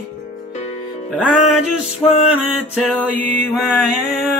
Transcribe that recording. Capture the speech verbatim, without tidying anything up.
But I just wanna tell you I am.